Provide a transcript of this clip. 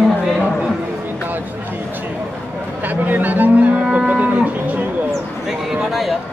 Kintal siji. Tapi enak kan bobote nang siji kok. Iki kono ya.